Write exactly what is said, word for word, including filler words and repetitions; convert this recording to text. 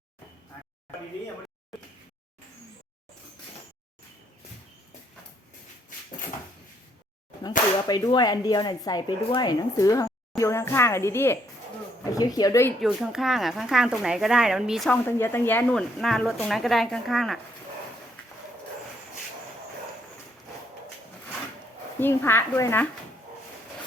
ดีๆ หนังสือเอาไปด้วยอันเดียวน่ะใส่ไปด้วย หนังสือโยนข้างๆอ่ะดีดี ไอ้เขียวๆด้วยโยนข้างๆอ่ะข้างๆตรงไหนก็ได้นะมันมีช่องตั้งเยอะตั้งแยะนู่นหน้ารถตรงนั้นก็ได้ข้างๆน่ะ ยิ่งพระด้วยนะ